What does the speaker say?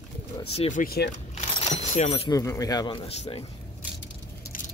Let's see if we can't see how much movement we have on this thing.